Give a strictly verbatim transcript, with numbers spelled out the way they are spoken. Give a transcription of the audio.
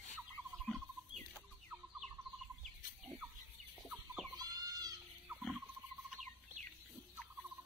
(no speech)